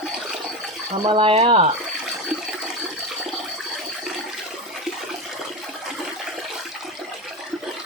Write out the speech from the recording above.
ทำอะไรอ่ะ